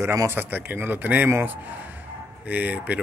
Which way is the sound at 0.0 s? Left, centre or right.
Right.